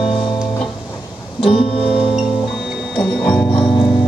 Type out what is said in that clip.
Di kaniwan.